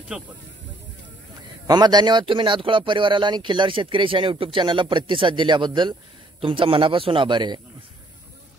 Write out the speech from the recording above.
54. मामा धन्यवाद, तुम्ही नादखुळा परिवाराला आणि खिल्लार शेतकरी आणि युट्यूब चॅनलला प्रतिसाद दिल्याबद्दल तुमचा मनापासून आभार आहे.